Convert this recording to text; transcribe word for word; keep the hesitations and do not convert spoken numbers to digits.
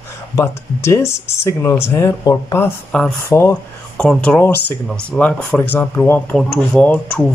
But these signals here or path are for control signals, like for example one point two volt, two.